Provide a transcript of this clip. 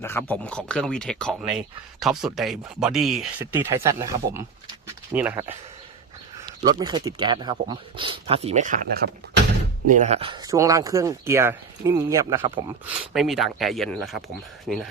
นะครับผมของเครื่อง VTEC ของในท็อปสุดใน Body City Type Z นะครับผม นี่นะฮะ รถไม่เคยติดแก๊สนะครับผมภาษีไม่ขาดนะครับ นี่นะฮะช่วงล่างเครื่องเกียร์นิ่มเงียบนะครับผมไม่มีดังแอร์เย็นนะครับผมนี่นะฮะ